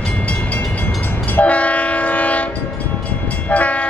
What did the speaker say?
(no speech)